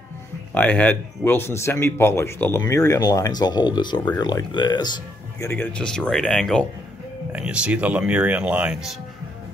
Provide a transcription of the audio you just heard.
I had Wilson semi-polished. The Lemurian lines, I'll hold this over here like this. You got to get it just the right angle, and you see the Lemurian lines.